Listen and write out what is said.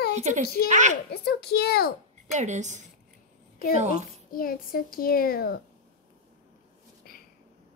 It's so cute. It's so cute. There it is. Dude, Fell off. Yeah, it's so cute.